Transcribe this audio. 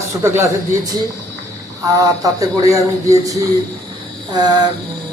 ছোটো গ্লাসে দিয়েছি, আর তাতে করে আমি দিয়েছি।